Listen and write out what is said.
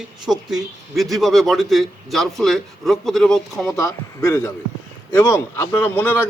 শক্তি বৃদ্ধি পাবে বডিতে, যার ফলে রোগ প্রতিরোধ ক্ষমতা বেড়ে যাবে। এবং আপনারা মনে রাখবেন।